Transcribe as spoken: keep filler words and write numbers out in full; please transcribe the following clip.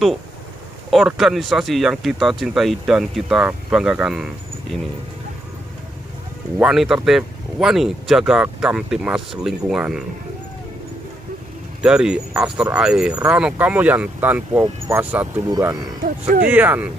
Untuk organisasi yang kita cintai dan kita banggakan ini. Wani tertib, wani jaga Kamtibmas lingkungan. Dari Aster A E Rano Kamulyan tanpa pasaduluran. Sekian.